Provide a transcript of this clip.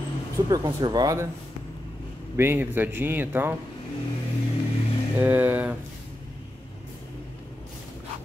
Super conservada, bem revisadinha e tal.